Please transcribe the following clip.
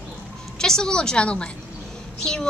Just a little gentleman. He